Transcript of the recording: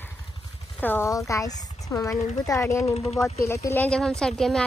तो गाइस मम्मा नींबू तोड़ रही है, नींबू बहुत पीले पीले हैं। जब हम सर्दियों में।